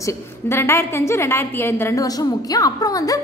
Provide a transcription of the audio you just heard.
இந்த 2005 2007 இந்த 2 வருஷம் முக்கியம். அப்புறம் வந்து